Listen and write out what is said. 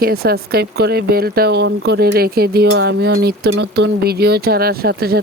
Subscribe করে বেলটা on করে রেখে দিও। আমিও নিত্য নতুন ভিডিও ছাড়ার সাথে সাথে।